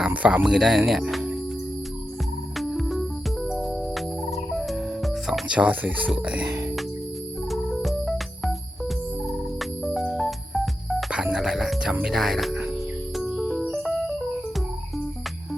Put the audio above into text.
3 ฝ่ามือได้นะเนี่ย สองช่อสวยๆ พันอะไรละจำไม่ได้ละ